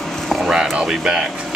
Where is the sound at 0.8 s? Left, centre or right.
Centre.